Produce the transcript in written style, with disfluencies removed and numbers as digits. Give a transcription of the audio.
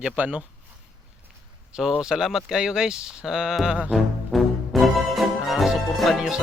Japan, no. So salamat kayo guys. Suporta niyo sa